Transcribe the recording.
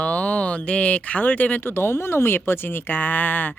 네, 가을 되면 또 너무너무 예뻐지니까.